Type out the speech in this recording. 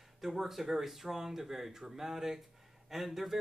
Their works are very strong, they're very dramatic, and they're very